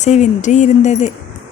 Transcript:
அசைவின்றி இருந்தது.